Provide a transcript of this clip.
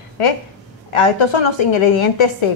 ¿Ves? Estos son los ingredientes secos.